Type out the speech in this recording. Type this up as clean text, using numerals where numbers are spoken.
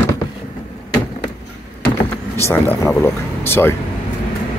Stand up and have a look. So,